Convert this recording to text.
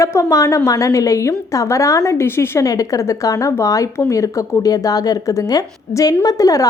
குழப்பமான மனநிலையும் தவறான டிசிஷன் எடுக்கிறதுக்கான வாய்ப்பும் இருக்கக்கூடியதாக இருக்குதுங்க. ஜென்மத்தில்.